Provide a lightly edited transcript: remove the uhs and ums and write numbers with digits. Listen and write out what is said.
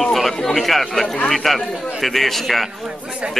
La comunità tedesca.